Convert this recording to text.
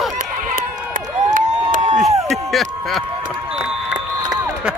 Yeah.